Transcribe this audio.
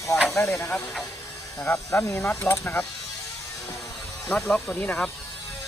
ถอดออกได้เลยนะครับ แล้วมีน็อตล็อกนะครับ น็อตล็อกตัวนี้นะครับ